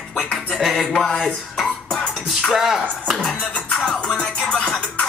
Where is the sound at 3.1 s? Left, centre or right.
Centre.